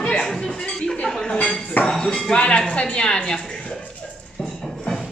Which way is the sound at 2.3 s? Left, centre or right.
Left.